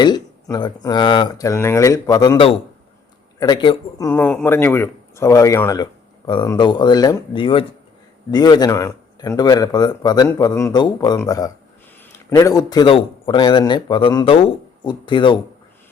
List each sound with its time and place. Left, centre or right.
0.0 s a man's voice: centre